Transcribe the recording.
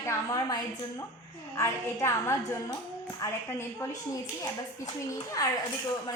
এটা আমার মায়ের জন্য আর এটা আমার জন্য। আর একটা নেল পলিশ নিয়েছি, বাস কিছুই নিইনি। আর দুটো মানে।